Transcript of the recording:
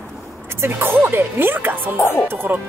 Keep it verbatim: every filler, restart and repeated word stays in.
普通にこうで見るか、そんなところ。